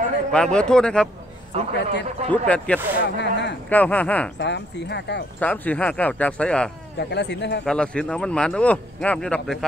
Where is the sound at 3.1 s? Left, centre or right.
Left.